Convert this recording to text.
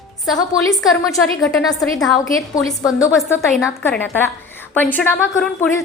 सह पोलीस कर्मचारी घटनास्थळी धाव घेत पोलीस बंदोबस्त तैनात करण्यात आला. पंचनामा करून पुढील.